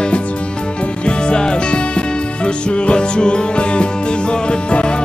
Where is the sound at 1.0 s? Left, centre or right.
Left.